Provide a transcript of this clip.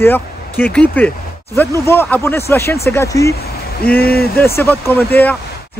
Qui est grippé. Si vous êtes nouveau, abonnez sur la chaîne, c'est gratuit. Et laissez votre commentaire.